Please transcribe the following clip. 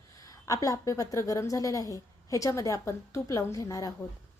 आपलं आप्पेपात्र गरम झालेलं आहे. ह्याच्यामध्ये आपण तूप लावून घेणार आहोत.